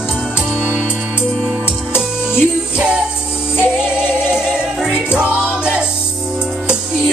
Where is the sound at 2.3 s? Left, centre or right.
Centre.